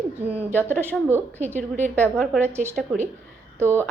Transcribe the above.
যতটা সম্ভব খেজুর গুড়ের ব্যবহার করার চেষ্টা করি। তো।